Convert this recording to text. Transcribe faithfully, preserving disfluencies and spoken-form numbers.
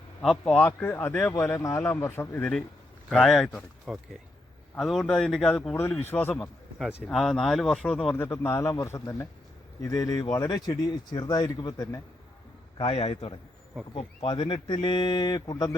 ആ വാക്ക് അതേപോലെ നാലാം വർഷം ഇതിൽ കായായി തുടങ്ങി. ഓക്കെ. അതുകൊണ്ട് എനിക്കത് കൂടുതൽ വിശ്വാസം വന്നു. ആ ശരി. ആ നാല് വർഷം എന്ന് പറഞ്ഞിട്ട് നാലാം വർഷം തന്നെ ഇതിൽ വളരെ ചെടി ചെറുതായിരിക്കുമ്പോൾ തന്നെ കായായി തുടങ്ങി. അപ്പോൾ പതിനെട്ടില് കുണ്ടം.